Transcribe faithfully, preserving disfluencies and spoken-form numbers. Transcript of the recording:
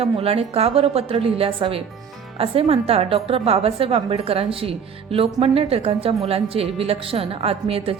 मुलाने का बरं पत्र लिहिले असावे? असे म्हणता डॉक्टर बाबासाहेब आंबेडकरांशी लोकमान्य टिळकांच्या मुलांचे विलक्षण आत्मीयतेचे.